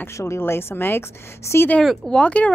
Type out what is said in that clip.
Actually lay some eggs. See, they're walking around.